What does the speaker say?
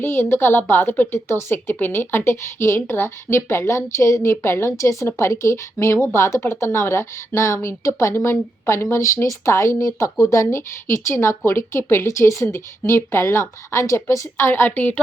ఎందుకు అలా బాధ పెట్టిస్తావు శక్తి పిన్ని అంటే, ఏంట్రా నీ పెళ్ళం చేసిన పనికి మేము బాధపడుతున్నాంరా, నా ఇంటి పని మనిషిని స్థాయిని తక్కువ దాన్ని ఇచ్చి నా కొడుక్కి పెళ్లి చేసింది నీ పెళ్ళాం అని చెప్పేసి అటు ఇటు.